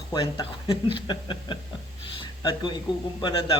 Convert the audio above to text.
Kwenta-kwenta. At kung ikukumpara daw